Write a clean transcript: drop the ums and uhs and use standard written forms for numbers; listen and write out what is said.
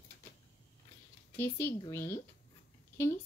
Do you see green? Can you